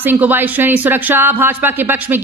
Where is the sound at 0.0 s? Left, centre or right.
Right.